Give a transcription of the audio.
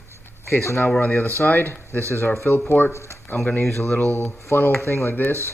Okay, so now we're on the other side. This is our fill port. I'm going to use a little funnel thing like this.